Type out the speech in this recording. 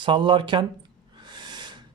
Sallarken.